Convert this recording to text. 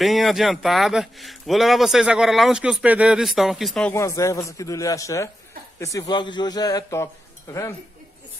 Bem adiantada. Vou levar vocês agora lá onde que os pedreiros estão. Aqui estão algumas ervas aqui do Ilê Axé. Esse vlog de hoje é top, tá vendo?